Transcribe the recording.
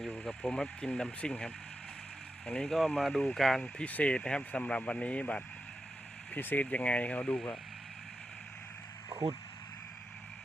อยู่กับผมครับจินดำซิ่งครับ อันนี้ก็มาดูการพิเศษนะครับสำหรับวันนี้บัตร พิเศษยังไงเขาดูครับ ขุด